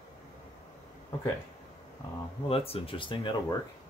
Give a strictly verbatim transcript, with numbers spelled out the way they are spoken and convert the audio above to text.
Okay, uh, well that's interesting, that'll work.